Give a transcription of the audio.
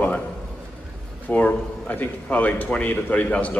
For I think probably $20,000 to $30,000.